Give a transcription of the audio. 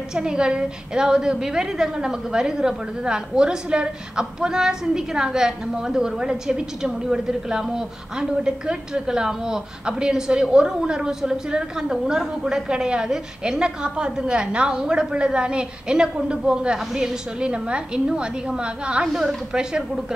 பிரச்சனைகள் ஏதாவது விபரீதங்கள் நமக்கு வருகிற பொழுதுதான் ஒரு சிலர் அப்போதான் சிந்திக்கிறாங்க, நம்ம வந்து ஒருவேளை செபிச்சுட்டு முடிவெடுத்திருக்கலாமோ, ஆண்டவர்கிட்ட கேட்டிருக்கலாமோ அப்படின்னு சொல்லி ஒரு உணர்வு சொல்லும். சிலருக்கு அந்த உணர்வு கூட கிடையாது. என்ன காப்பாத்துங்க, நான் உங்களோட பிள்ளை தானே, என்ன கொண்டு போங்க அப்படின்னு சொல்லி நம்ம இன்னும் அதிகமாக ஆண்டவருக்கு ப்ரெஷர் கொடுக்குற.